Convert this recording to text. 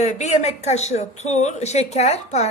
Bir yemek kaşığı tuz, şeker, pardon.